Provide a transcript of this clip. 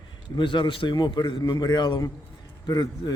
І ми зараз стоїмо перед меморіалом, перед